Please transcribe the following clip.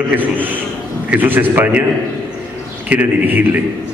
Jesús España quiere dirigirle.